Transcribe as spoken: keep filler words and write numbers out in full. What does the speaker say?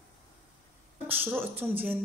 نقشروا الثوم ديالنا.